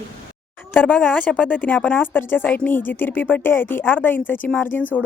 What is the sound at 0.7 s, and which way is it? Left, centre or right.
A woman's voice, left.